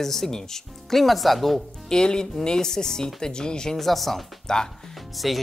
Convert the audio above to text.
É o seguinte, climatizador, ele necessita de higienização, tá? Seja